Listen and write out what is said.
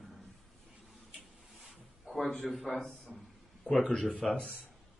Quoi que je fasse. Quoi que je fasse.